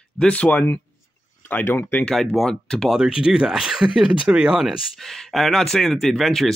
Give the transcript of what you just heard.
This one, I don't think I'd want to bother to do that, to be honest. And I'm not saying that the adventure is